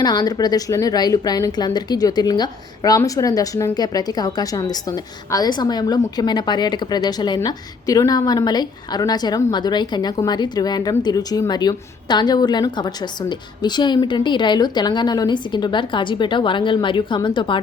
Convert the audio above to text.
ఆంధ్రప్రదేశ్లోని రైలు ప్రయాణికులందరికీ జ్యోతిర్లింగ రామేశ్వరం దర్శనానికి ప్రత్యేక అవకాశం అందిస్తుంది. అదే సమయంలో ముఖ్యమైన పర్యాటక ప్రదేశాలైన తిరువణ్ణామలై, అరుణాచలం, మదురై, కన్యాకుమారి, త్రివేంద్రం, తిరుచి మరియు తంజావూరులను కవర్ చేస్తుంది. విషయం ఏమిటంటే ఈ రైలు తెలంగాణలోని సికింద్రాబాద్, కాజీపేట, వరంగల్ మరియు ఖమ్మంతో పాటు.